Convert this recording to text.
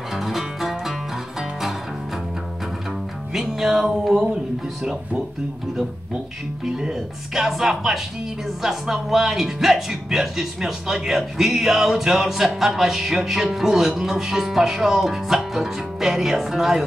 Меня уволили с работы, выдав волчий билет, сказав почти без оснований: для тебя здесь места нет. И я утерся от пощечин, улыбнувшись, пошел. Зато теперь я знаю.